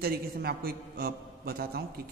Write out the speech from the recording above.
तरीके से मैं आपको एक बताता हूँ कि।